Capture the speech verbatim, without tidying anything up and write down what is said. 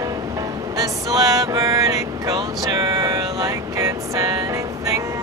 This celebrity culture like it's anything.